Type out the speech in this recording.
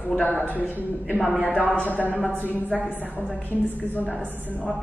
Wo dann natürlich immer mehr da und ich habe dann immer zu ihm gesagt, ich sage, unser Kind ist gesund, alles ist in Ordnung.